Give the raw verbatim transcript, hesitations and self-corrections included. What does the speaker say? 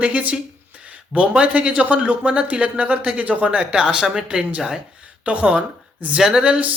দেখেছি বোম্বাই থেকে যখন লোকমান্য তিলকনগর থেকে যখন একটা আসামের ট্রেন যায়, তখন জেনারেল।